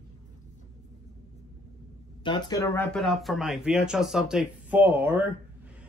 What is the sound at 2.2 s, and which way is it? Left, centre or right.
Speech, centre.